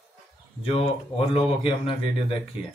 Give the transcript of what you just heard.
जो और लोगों की हमने वीडियो देखी है।